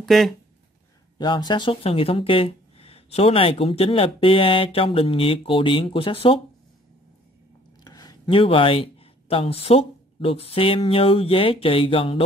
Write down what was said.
Kê. Rồi, xác suất theo nghĩa thống kê. Số này cũng chính là PA trong định nghĩa cổ điển của xác suất. Như vậy, tần suất được xem như giá trị gần đúng.